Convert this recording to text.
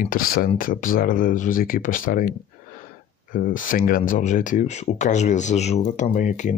Interessante, apesar das duas equipas estarem sem grandes objetivos, o que às vezes ajuda também aqui.